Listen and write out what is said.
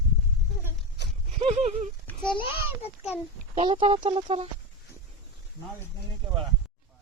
चले पटकन. चला चला चला चला. नाव येत नाही बाळा.